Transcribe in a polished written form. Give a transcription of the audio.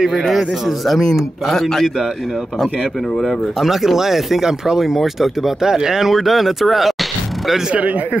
Dude. This is, I mean, I ever need that, you know, if I'm camping or whatever. I'm not going to lie, I think I'm probably more stoked about that. Yeah. And we're done. That's a wrap. No, just kidding. Right?